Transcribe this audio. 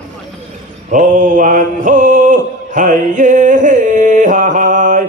吼安吼，嗨耶嘿哈嗨。